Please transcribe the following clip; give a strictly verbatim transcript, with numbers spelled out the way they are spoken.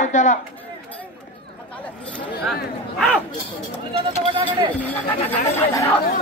చాలా.